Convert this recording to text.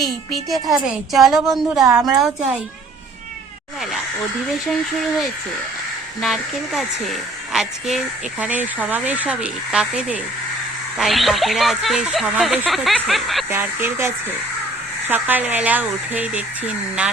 পিঠে খাবে। চলো বন্ধুরা, আমরাও চাই। বেলা অধিবেশন শুরু হয়েছে নারকেল গাছে। আজকে এখানে সমাবেশ হবে কাকেদের, তাই কাকেরা আজকে সমাবেশ করছে নারকেল গাছে। সকালবেলা উঠেই দেখছি।